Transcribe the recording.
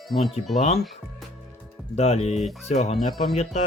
Монті Бланк. Далі цього не пам'ятаю.